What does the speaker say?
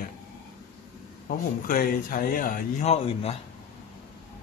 เพราะผมเคยใช้ยี่ห้ออื่นนะ